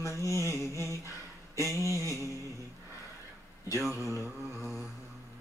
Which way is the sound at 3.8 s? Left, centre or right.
Left.